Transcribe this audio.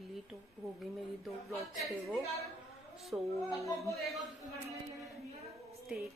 Delete हो गई मेरी, दो ब्लॉग्स थे वो। So stay.